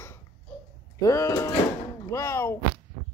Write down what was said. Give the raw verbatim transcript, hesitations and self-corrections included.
Wow.